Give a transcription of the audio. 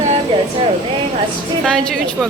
Sadece 3.